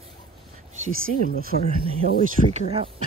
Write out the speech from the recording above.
She's seen them before and they always freak her out.